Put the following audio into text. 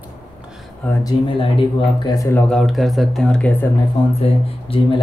Gmail ID को आप कैसे लॉग आउट कर सकते हैं और कैसे अपने फ़ोन से जीमेल।